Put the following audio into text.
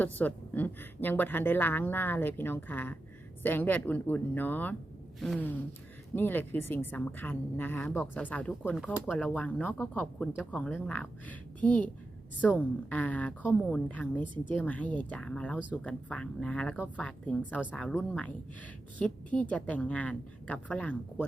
สดๆยังบ่ทันได้ล้างหน้าเลยพี่น้องค่ะแสงแดดอุ่นๆเนาะ นี่แหละคือสิ่งสำคัญนะคะ บอกสาวๆทุกคนข้อควรระวังเนาะก็ขอบคุณเจ้าของเรื่องราวที่ส่ง ข้อมูลทาง Messenger มาให้ยายจ๋ามาเล่าสู่กันฟังนะคะแล้วก็ฝากถึงสาวๆรุ่นใหม่ คิดที่จะแต่งงานกับฝรั่งควร